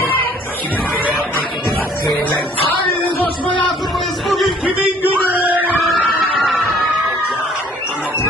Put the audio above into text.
Haydi coşmaya hazır mıyız? Bugün kimin günü?